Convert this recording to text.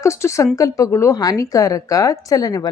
ಸಾಕಷ್ಟು ಸಂಕಲ್ಪಗಳು ಹಾನಿಕಾರಕ, ಚಲನವಲನ.